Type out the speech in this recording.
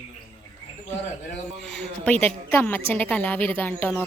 അപ്പോൾ ഇതൊക്കെ അമ്മച്ചന്റെ കലാവിരുതാണ് കേട്ടോ.